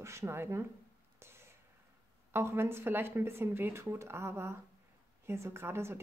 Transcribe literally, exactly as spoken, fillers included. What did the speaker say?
Schneiden. Auch wenn es vielleicht ein bisschen weh tut, aber hier so gerade so